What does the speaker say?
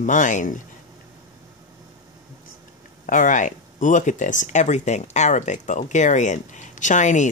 Mine. All right, look at this. Everything. Arabic, Bulgarian, Chinese.